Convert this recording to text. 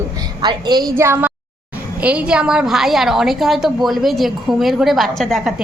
আর এই যে আমার ভাই, আর অনেকে হয়তো বলবে যে ঘুমের ঘোরে বাচ্চা দেখাতে।